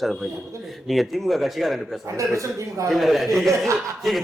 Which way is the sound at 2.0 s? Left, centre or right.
Right.